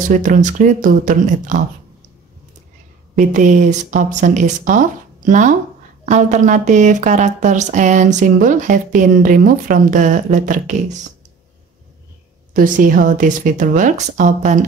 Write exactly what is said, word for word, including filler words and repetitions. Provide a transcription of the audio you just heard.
Switch Rune Script to turn it off. With this option is off, now alternative characters and symbols have been removed from the letter keys. To see how this feature works, open